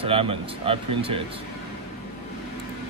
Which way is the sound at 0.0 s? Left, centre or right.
Centre.